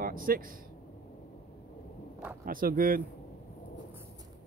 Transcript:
6. Not so good.